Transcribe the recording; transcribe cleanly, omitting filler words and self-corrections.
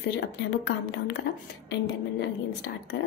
फिर अपने आप को काम डाउन करा एंड then मैंने अगेन स्टार्ट करा।